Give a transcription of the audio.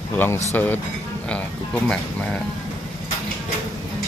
ลอง search Google Map มา